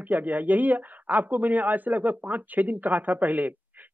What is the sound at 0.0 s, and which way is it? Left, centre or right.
Speech, right.